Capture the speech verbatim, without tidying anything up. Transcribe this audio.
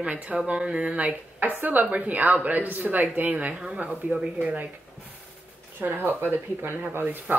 My tailbone, and then like I still love working out, but I just feel like, dang, like how am I gonna be over here like trying to help other people and have all these problems?